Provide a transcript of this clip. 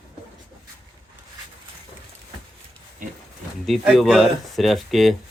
দ্বিতীয়বার শ্রেয়াসকে।